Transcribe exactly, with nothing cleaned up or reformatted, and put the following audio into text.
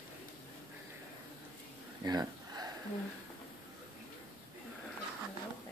Yeah. Mm.